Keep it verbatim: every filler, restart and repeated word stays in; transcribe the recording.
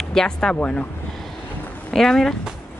Ya está bueno. Mira, mira.